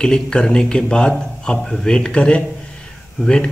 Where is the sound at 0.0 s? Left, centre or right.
Centre.